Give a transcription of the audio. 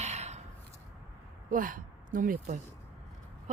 와, 너무 예뻐요.